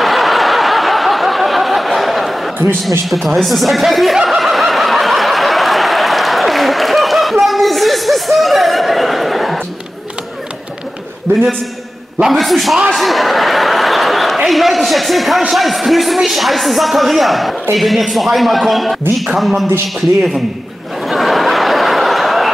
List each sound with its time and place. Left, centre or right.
0.0 s snicker: centre
3.1 s a man's voice: centre
4.2 s snicker: centre
11.3 s a man's voice: right
12.3 s a man's voice: centre
21.0 s a sound: centre